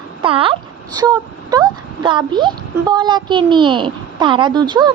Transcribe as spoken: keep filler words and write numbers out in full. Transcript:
তার ছোট্ট গাভী বলাকে নিয়ে। তারা দুজন।